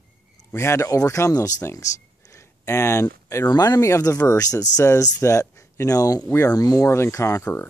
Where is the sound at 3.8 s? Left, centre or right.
Left.